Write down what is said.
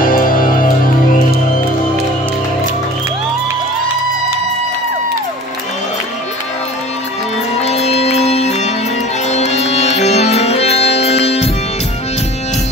(no speech)